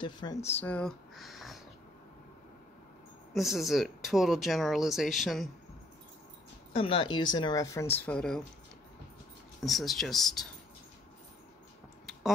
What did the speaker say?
Different, so this is a total generalization. I'm not using a reference photo. This is just